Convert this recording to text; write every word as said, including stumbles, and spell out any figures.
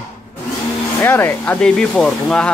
Kaya a day before, kung